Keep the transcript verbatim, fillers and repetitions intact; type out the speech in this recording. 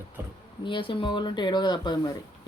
నీ అసలు మొగలు ఉంటే ఏడవక తప్పదు మరి.